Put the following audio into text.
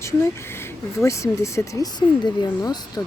88,90.